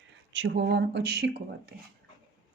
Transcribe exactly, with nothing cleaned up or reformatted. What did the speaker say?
Чого вам очікувати?